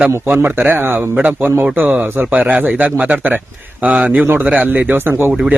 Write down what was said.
Phone ಮಾಡ್ತಾರೆ. Madam phone ಮಾಡ್ಬಿಟ್ಟು ಸ್ವಲ್ಪ ಇದಾಗಿ ಮಾತಾಡ್ತಾರೆ. ನೀವು ನೋಡಿದ್ರೆ ಅಲ್ಲಿ ದೇವಸ್ಥಾನಕ್ಕೆ ಹೋಗ್ಬಿಟ್ಟು ವಿಡಿಯೋ.